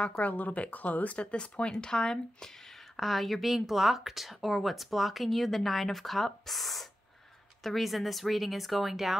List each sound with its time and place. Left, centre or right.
0.2 s speech: left; by 2.5 s centre
3.0 s a woman's voice: centre